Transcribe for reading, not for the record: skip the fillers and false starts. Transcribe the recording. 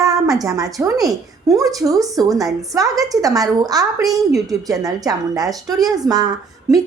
મજામાં છો ને? હું છું સોનલ. સ્વાગત છે તમારું આપણી યુટ્યુબ ચેનલ ચામુંડા સ્ટુડિયોઝમાં.